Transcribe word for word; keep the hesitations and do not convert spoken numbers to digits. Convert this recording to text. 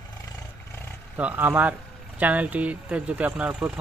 তো আমার চ্যানেলটিতে যদি আপনার প্রথম।